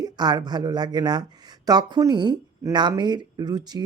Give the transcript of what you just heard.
আর ভালো লাগে না। তখনই নামের রুচি।